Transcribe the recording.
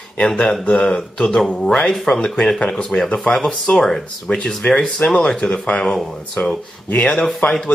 And to the right from the Queen of Pentacles, we have the Five of Swords, which is very similar to the Five of Wands. So you had a fight with